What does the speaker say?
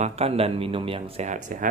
Makan dan minum yang sehat-sehat.